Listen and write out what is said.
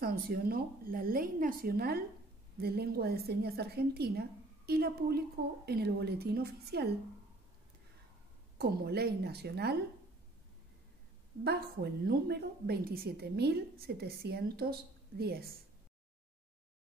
Sancionó la Ley Nacional de Lengua de Señas Argentina y la publicó en el Boletín Oficial como Ley Nacional bajo el número 27.710.